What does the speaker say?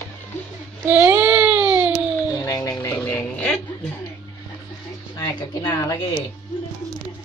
Neng, neng, neng, neng, neng. Naik kaki nah lagi.